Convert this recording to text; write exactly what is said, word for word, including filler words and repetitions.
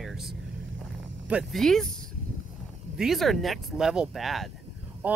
But these, these are next level bad.